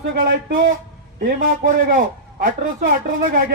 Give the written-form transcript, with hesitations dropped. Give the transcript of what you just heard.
ವರ್ಷಗಳಾಯ್ತು. Bima Koregaon 1818ದಾಗ.